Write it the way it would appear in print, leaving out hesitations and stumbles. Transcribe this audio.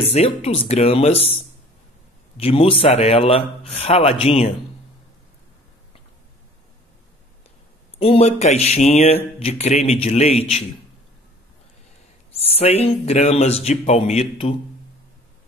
300 gramas de mussarela raladinha, uma caixinha de creme de leite, 100 gramas de palmito.